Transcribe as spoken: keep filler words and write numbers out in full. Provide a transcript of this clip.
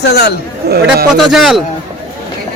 ওটা পচা ঝাল।